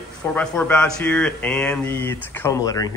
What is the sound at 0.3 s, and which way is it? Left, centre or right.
Speech, centre.